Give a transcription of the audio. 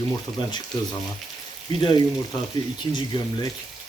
Yumurtadan çıktığı zaman. Bir daha yumurta atıyor. İkinci gömlek.